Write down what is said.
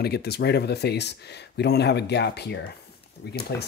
To get this right over the face. We don't want to have a gap here. We can place